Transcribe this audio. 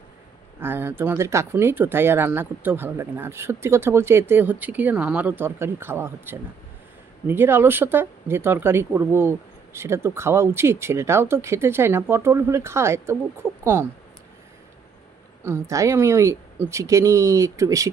আর তোমাদের কাকু নেই তো, তাই আর রান্না করতেও ভালো লাগে না। আর সত্যি কথা বলতে এতে হচ্ছে কি জানো, আমারও তরকারি খাওয়া হচ্ছে না। নিজের আলস্যতা যে তরকারি করব সেটা তো খাওয়া উচিত, ছেলেটাও তো খেতে চায় না, পটল হলে খায় তবু খুব কম। তাই আমি ওই চিকেনই একটু বেশি।